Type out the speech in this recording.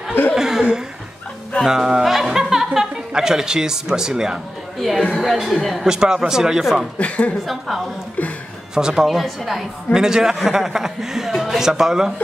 No. Actually, she's Brazilian. Yes, Brazilian. Which part of Brazil are you from? São Paulo. From São Paulo? Minas Gerais. Minas Gerais. São Paulo?